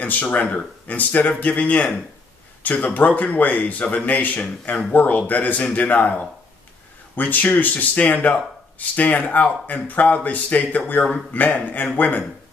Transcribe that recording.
And surrender, instead of giving in to the broken ways of a nation and world that is in denial. We choose to stand up, stand out, and proudly state that we are men and women.